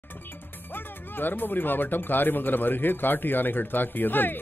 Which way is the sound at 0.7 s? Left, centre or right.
Left.